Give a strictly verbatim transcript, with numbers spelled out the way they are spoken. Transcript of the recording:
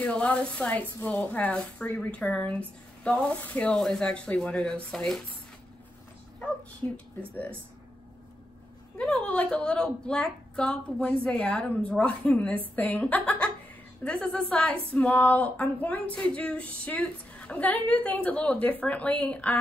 A lot of sites will have free returns. Dolls Kill is actually one of those sites. How cute is this? I'm gonna look like a little black goth Wednesday Addams rocking this thing. This is a size small. I'm going to do shoots. I'm gonna do things a little differently.